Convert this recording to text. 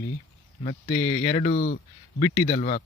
ಮತ್ತು ಎರಡು ಬಿಟ್ಟಿದಲ್ವ.